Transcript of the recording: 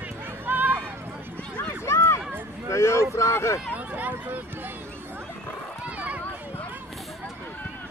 Theo, vragen.